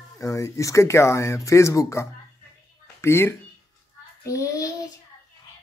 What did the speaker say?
इसका क्या है फेसबुक का? पीर। पीर।